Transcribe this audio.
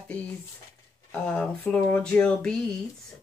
These floral gel beads.